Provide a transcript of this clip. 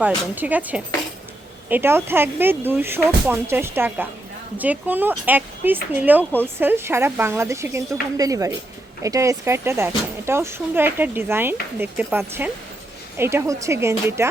পারবেন, ঠিক আছে? এটাও থাকবে 250 টাকা। যে কোনো এক পিস নিলেও হোলসেল, সারা বাংলাদেশে কিন্তু হোম ডেলিভারি। এটার স্কার্টটা দেখেন, এটাও সুন্দর একটা ডিজাইন দেখতে পাচ্ছেন। এটা হচ্ছে গেঞ্জিটা।